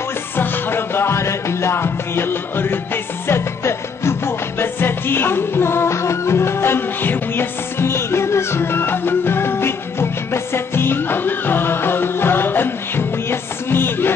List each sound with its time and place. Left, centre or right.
0.4 s music: left